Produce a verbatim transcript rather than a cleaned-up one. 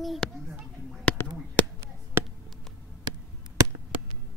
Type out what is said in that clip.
Me. We do that, we can win. I know we can.